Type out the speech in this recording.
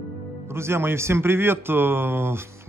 Друзья мои, всем привет!